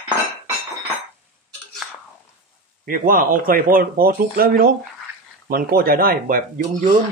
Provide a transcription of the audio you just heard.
เรียกว่าเอาไข่พอสุกแล้วพี่น้อง มันก็จะได้แบบเยิ้ม